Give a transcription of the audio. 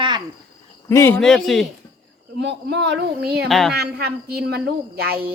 าน นี่ใน FC หม้อลูกนี้นะมันนานทำกินมันลูกใหญ่